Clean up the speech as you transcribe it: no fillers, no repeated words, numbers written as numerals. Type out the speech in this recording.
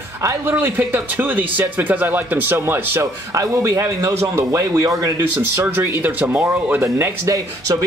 I literally picked up two of these sets because I like them so much, so I will be having those on the way. We are going to do some surgery either tomorrow or the next day, so be